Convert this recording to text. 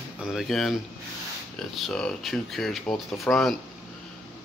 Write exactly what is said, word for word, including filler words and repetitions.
And then again, it's uh, two carriage bolts at the front.